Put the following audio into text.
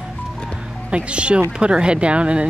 Like she'll put her head down and then